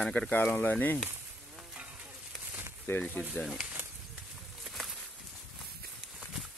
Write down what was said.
వెనకటి కాలంలోని తెలిసిద్దని.